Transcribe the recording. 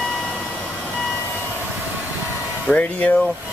Radio.